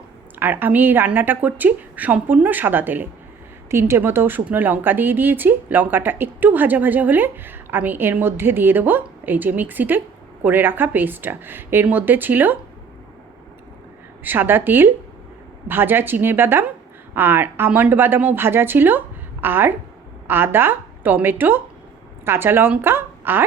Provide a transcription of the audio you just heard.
আর আমি এই রান্নাটা করছি সম্পূর্ণ সাদা তেলে। তিনটে মতো শুকনো লঙ্কা দিয়ে দিয়েছি। লঙ্কাটা একটু ভাজা ভাজা হলে আমি এর মধ্যে দিয়ে দেবো এই যে মিক্সিতে করে রাখা পেস্টটা। এর মধ্যে ছিল সাদা তিল, ভাজা চিনে বাদাম আর আমন্ড বাদামও ভাজা ছিল, আর আদা, টমেটো, কাঁচা লঙ্কা আর